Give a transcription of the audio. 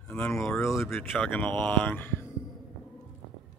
And then we'll really be chugging along.